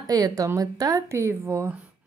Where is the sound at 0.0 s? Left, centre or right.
Right.